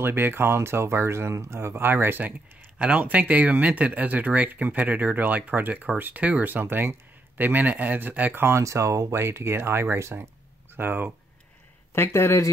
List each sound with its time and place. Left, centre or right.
0.0 s speech: right
11.9 s speech: left